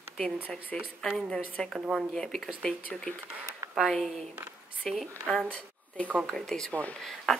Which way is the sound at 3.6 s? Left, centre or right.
Right.